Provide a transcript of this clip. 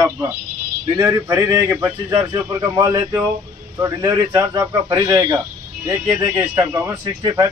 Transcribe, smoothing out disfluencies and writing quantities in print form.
आपका delivery free रहेगी। 25,000 से ऊपर का माल लेते हो तो डिलीवरी चार्ज आपका फ्री रहेगा। देखिए देखिए इस टाइप का 165।